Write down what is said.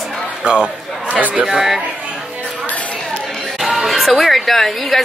Oh, that's different. So we are done. You guys.